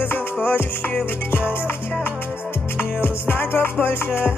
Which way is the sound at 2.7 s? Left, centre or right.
Left.